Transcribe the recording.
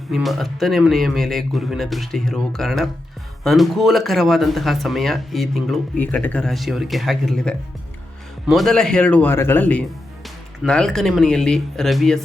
ನಿಮ್ಮ 10ನೇ ಮನೆಯ ಮೇಲೆ ಗುರುವಿನ ದೃಷ್ಟಿ ಇರುವ ಕಾರಣ ಅನುಕೂಲಕರವಾದಂತಹ ಸಮಯ ಈ ತಿಂಗಳು ಈ ಕಟಕ ರಾಶಿಯವರಿಗೆ ಆಗಿರಲಿದೆ. ಮೊದಲ 2 ವಾರಗಳಲ್ಲಿ 4ನೇ ಮನೆಯಲ್ಲಿ ರವಿಯ.